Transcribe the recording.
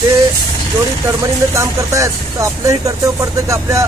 ते जेवढी तळमळीने काम करतायत, तर आपलंही कर्तव्य पडतं की आपल्या.